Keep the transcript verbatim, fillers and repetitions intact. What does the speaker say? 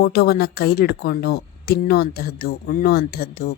ಫೋಟೋವನ್ನು ಕೈಲಿಡ್ಕೊಂಡು ತಿನ್ನೋವಂತಹದ್ದು, ಉಣ್ಣುವಂತಹದ್ದು.